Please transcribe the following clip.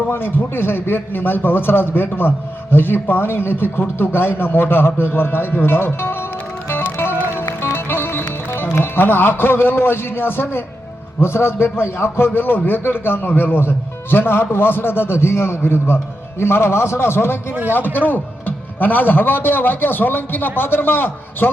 પાણી ફૂટી છે બેટની માલપા, વછરાજ બેટમાં હજી પાણી નથી ખૂટતું ગાયના મોઢા હાટું. એકવાર તાળીથી વધાવો. અને આખો વેલો હજી ત્યાં છે ને વછરાજ બેટમાં, આખો વેલો વેગડ ગામનો વેલો છે, જેના હાટું વાસડા દાદા ધીંગાણું કર્યું બાપ. એ મારા વાસડા સોલંકીને યાદ કરું. અને આજ 2:15 વાગ્યા સોલંકીના પાદરમાં.